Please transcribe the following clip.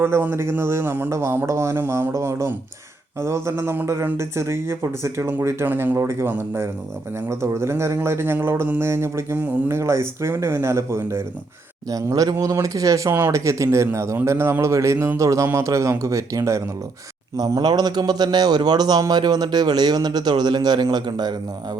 വന്നിരിക്കുന്നത് നമ്മുടെ മാമയുടെ മകനും മാമയുടെ മകളും അതുപോലെ തന്നെ നമ്മുടെ രണ്ട് ചെറിയ പൊടിസെറ്റുകളും കൂടിയിട്ടാണ് ഞങ്ങളവിടേക്ക് വന്നിട്ടുണ്ടായിരുന്നത്. അപ്പം ഞങ്ങൾ തൊഴുതലും കാര്യങ്ങളായിട്ട് ഞങ്ങളവിടെ നിന്ന് കഴിഞ്ഞപ്പോഴേക്കും ഉണ്ണികൾ ഐസ്ക്രീമിന്റെ പിന്നാലെ പോയിട്ടുണ്ടായിരുന്നു. ഞങ്ങളൊരു 3 മണിക്ക് ശേഷമാണ് അവിടേക്ക് എത്തിയിട്ടുണ്ടായിരുന്നത്. അതുകൊണ്ട് തന്നെ നമ്മൾ വെളിയിൽ നിന്ന് തൊഴുതാൻ മാത്രമേ നമുക്ക് പറ്റിയിട്ടുണ്ടായിരുന്നുള്ളൂ. നമ്മളവിടെ നിൽക്കുമ്പോൾ തന്നെ ഒരുപാട് സ്വാമിമാർ വന്നിട്ട് വെളിയിൽ വന്നിട്ട് തൊഴുതലും കാര്യങ്ങളൊക്കെ ഉണ്ടായിരുന്നു.